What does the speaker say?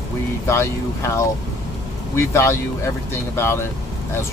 We value everything about it as